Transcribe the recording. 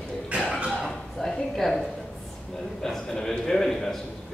So I think that's kind of it. If you have any questions.